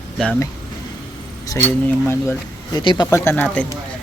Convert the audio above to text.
Dami. So yun yung manual. So, ito yung papalitan natin.